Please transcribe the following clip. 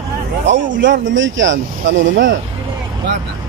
A ular nima ekan? Qani nima?